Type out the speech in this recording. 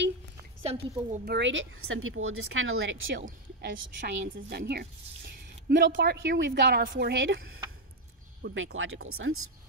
Some people will braid it. Some people will just kind of let it chill, as Cheyenne's is done here. Middle part here, we've got our forehead. Would make logical sense.